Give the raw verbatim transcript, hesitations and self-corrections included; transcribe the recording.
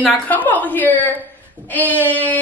And I come over here and